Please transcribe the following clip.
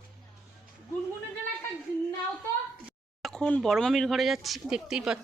গুনগুনের জন্য একটা নাও তো। এখন বড় মামির ঘরে যাচ্ছি, দেখতেই পাচ্ছ।